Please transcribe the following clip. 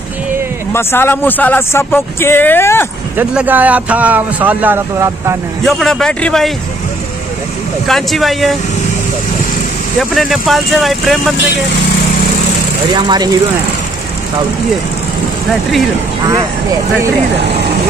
मसाला मुसाला सब ओके। जब लगाया था मसाला तो रात ने। ये अपना बैटरी भाई कांची भाई है, ये अपने नेपाल से भाई प्रेम बंदे के। और ये हमारे हीरो हैं ये बैटरी हीरो, हाँ। Battery hero.